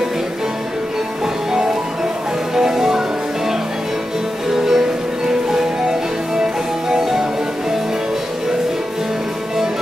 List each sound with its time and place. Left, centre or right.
2.5 s music: centre
4.5 s music: centre